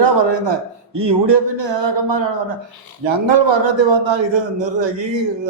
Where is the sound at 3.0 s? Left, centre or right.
Right.